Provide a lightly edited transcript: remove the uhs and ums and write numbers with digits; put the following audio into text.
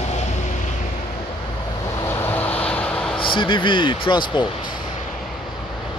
CDV Transport.